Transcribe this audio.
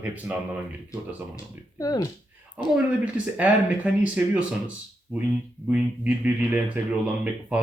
Hepsini anlaman gerekiyor. O da zaman alıyor. Yani. Ama oynanabilitesi, eğer mekaniği seviyorsanız, bu birbiriyle entegre olan.